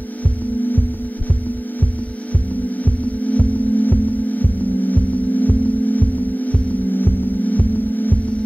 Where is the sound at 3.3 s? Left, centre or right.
Left.